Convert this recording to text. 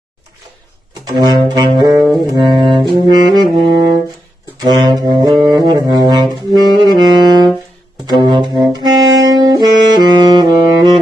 (no speech)